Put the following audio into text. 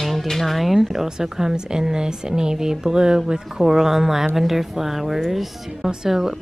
$99. It also comes in this navy blue with coral and lavender flowers. Also